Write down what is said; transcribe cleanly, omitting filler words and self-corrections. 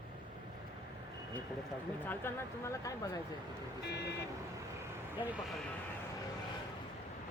मी पुढे चालतो. तुम्ही चालताना तुम्हाला काय बघायचं आहे तिथे? दिसायला काय? द्या, मी पकडतो.